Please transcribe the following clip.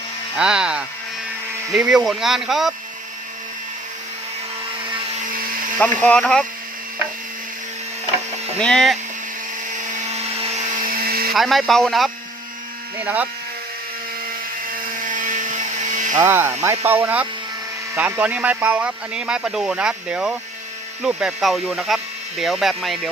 รีวิวผลงานครับ กำคอนะครับ นี่ ท้ายไม้เปานะครับ นี่นะครับ ไม้เปานะครับ สามตัวนี้ไม้เปาครับ อันนี้ไม้ประดู่นะครับ เดี๋ยว รูปแบบเก่าอยู่นะครับ เดี๋ยวแบบใหม่เดี๋ยว